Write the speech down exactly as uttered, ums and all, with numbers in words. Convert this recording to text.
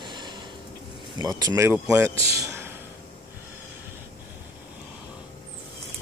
My tomato plants.